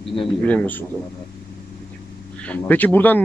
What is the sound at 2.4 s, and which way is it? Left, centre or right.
Speech, centre.